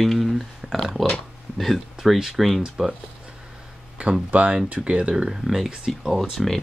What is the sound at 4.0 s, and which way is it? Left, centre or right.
Speech, right.